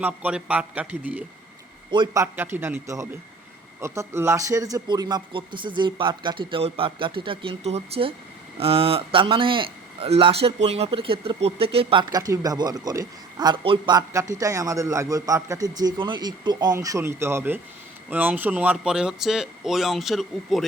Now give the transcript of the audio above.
মাপ করে পাটকাঠি দিয়ে, ওই পাটকাঠিটা নিতে হবে। অর্থাৎ লাশের যে পরিমাপ করতেছে যে পাটকাঠিটা, ওই পাটকাঠিটা কিন্তু হচ্ছে তার মানে লাশের পরিমাপের ক্ষেত্রে প্রত্যেকেই পাটকাঠি ব্যবহার করে, আর ওই পাটকাঠিটাই আমাদের লাগবে। ওই পাটকাঠির যে কোনো একটু অংশ নিতে হবে। ওই অংশ নেওয়ার পরে হচ্ছে ওই অংশের উপরে।